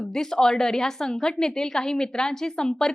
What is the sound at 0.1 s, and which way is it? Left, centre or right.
A woman's voice, centre.